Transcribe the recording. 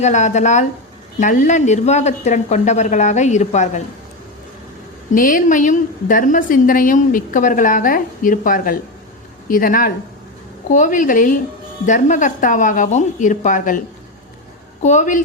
ஆதலால் நல்ல நிர்வாகத்திறன் கொண்டவர்களாக இருப்பார்கள். நேர்மையும் தர்ம சிந்தனையும் மிக்கவர்களாக இருப்பார்கள். இதனால் கோவில்களில் தர்மகர்த்தாவாகவும் இருப்பார்கள். கோவில்.